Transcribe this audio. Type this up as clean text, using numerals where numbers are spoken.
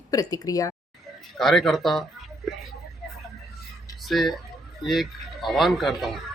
प्रतिक्रिया. कार्यकर्ता से एक आह्वान करता हूँ.